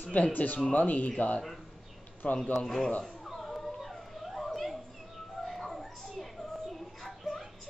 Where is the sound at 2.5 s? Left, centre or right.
Centre.